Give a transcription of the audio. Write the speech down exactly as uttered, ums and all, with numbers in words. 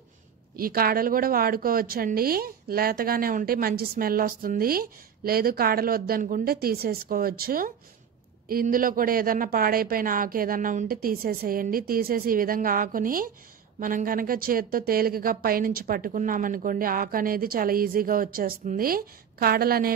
ఈ కాడలు కూడా వాడుకోవచ్చండి, లేతగానే ఉంటే మంచి స్మెల్ వస్తుంది. లేదు కాడలు వద్దనుకుంటే తీసేసుకోవచ్చు. ఇందులో కూడా ఏదన్నా పాడైపోయిన ఆకు ఏదన్నా ఉంటే తీసేసేయండి. తీసేసి ఈ విధంగా ఆకుని మనం కనుక చేత్తో తేలికగా పైనుంచి పట్టుకున్నామనుకోండి, ఆకు అనేది చాలా ఈజీగా వచ్చేస్తుంది. కాడలు అనేవి.